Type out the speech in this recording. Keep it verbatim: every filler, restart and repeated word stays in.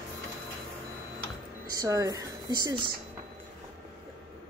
So this is